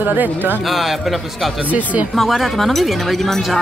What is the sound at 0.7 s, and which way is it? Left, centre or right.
Speech, centre.